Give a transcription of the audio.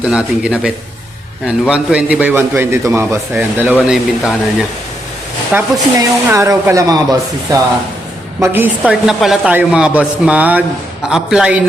Ito natin kinabit. Ayan, 120 by 120 ito, mga boss. Ayan, dalawa na yung bintana niya. Tapos ngayong araw pala, mga boss, mag-i-start na pala tayo, mga boss, mag-apply.